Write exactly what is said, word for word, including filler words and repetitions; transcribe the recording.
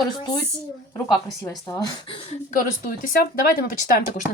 Користуйтесь. Рука красива стала. Користуйтеся. Давайте ми почитаємо також.